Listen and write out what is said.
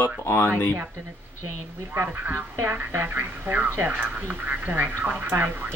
Up on the Hi, Captain, it's Jane. We've got a seat back in coach at seat 25.